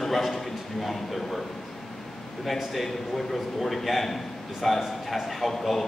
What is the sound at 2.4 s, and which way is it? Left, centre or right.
A man's voice, centre.